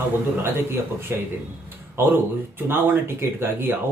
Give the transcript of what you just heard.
ಒಂದು ರಾಜಕೀಯ ಪಕ್ಷ ಇದೆ. ಅವರು ಚುನಾವಣಾ ಟಿಕೆಟ್ಗಾಗಿ ಯಾವ